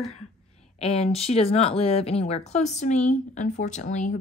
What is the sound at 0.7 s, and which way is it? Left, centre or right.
Speech, left.